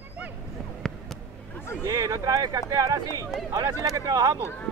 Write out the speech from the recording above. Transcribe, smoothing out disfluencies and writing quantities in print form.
Bien, otra vez, Canté, ahora sí la que trabajamos.